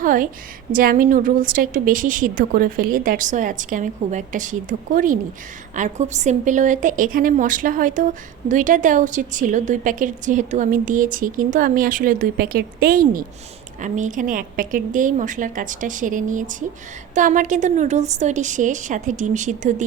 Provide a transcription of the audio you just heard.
হয় যে আমি নুডলসটা একটু বেশি সিদ্ধ করে ফেলি, that's why আজকে আমি খুব একটা সিদ্ধ করিনি। আর খুব সিম্পল ওয়েতে এখানে মশলা হয়তো দুইটা দেওয়া উচিত ছিল, 2 প্যাকেট যেহেতু আমি দিয়েছি, কিন্তু আমি আসলে 2 প্যাকেট দেইনি, আমি এখানে 1 প্যাকেট দিয়েই মশলার কাজটা সেরে নিয়েছি। তো আমার কিন্তু নুডলস তৈরি শেষ, সাথে ডিম সিদ্ধ দিয়ে।